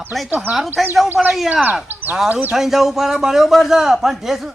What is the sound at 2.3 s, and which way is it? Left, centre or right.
Speech, right.